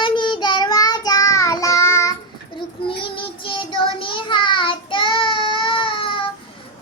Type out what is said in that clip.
दरवाजाला रुक्मिणीचे दोन्ही हात.